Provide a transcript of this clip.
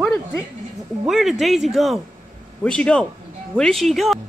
Where did Daisy go? Where'd she go? Where did she go?